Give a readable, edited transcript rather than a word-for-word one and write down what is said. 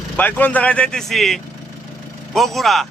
ভাই কোন জায়গায় যাইতেছি? বগুড়া।